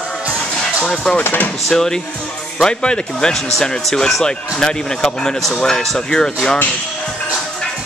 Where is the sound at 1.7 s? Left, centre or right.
Centre.